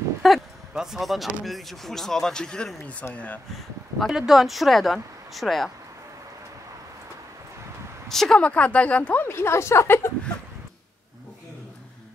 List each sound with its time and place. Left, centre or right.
0.2 s a sound: centre
0.7 s speech: centre
4.1 s speech: centre
8.1 s speech: centre
8.4 s speech: centre
9.2 s a woman's voice: left